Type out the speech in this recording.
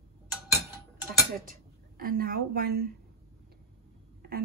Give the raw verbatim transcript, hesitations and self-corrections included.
That's it. And now one.